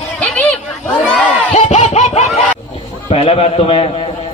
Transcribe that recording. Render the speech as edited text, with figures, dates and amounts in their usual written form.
पहला बात तो मैं।